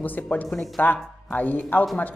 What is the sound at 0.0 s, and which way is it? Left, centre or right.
A woman's voice, left.